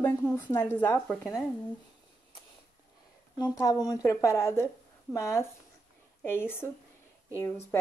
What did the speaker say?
Bem como finalizar, porque, né, não estava muito preparada, mas é isso. Eu espero.